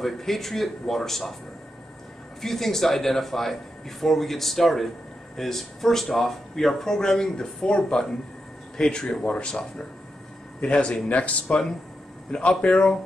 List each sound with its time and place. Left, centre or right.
0.0 s speech: centre
2.4 s speech: centre